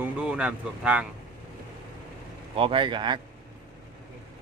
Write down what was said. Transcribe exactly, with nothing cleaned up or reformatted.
ดูน้ำท่วมทาง ขออภัยก็ฮัก